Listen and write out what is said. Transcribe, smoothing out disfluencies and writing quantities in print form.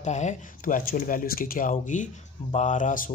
है, तो actual value इसकी क्या होगी, 1200।